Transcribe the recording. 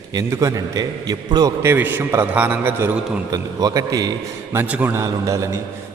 ఎందుకనంటే ఎప్పుడూ ఒకటే విషయం ప్రధానంగా జరుగుతూ ఉంటుంది. ఒకటి మంచి గుణాలు ఉండాలని.